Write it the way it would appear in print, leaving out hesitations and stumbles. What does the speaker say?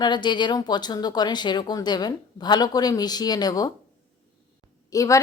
আপনারা যে যেরকম পছন্দ করেন সেরকম দেবেন। ভালো করে মিশিয়ে নেব। এবারে।